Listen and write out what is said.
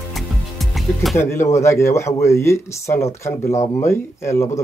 Fikirkan idinla wadaagaya waxa weeye sanadkan bilaabmay ee labada.